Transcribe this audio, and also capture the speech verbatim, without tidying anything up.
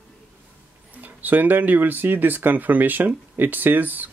So in the end you will see this confirmation. It says